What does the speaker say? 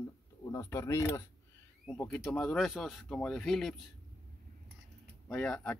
Unos tornillos un poquito más gruesos como de Phillips. Vaya.